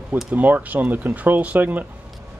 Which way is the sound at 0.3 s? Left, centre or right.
Right.